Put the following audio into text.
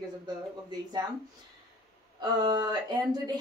Because of the exam. And they